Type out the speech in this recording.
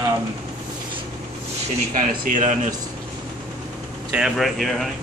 Can you kind of see it on this tab right here, honey?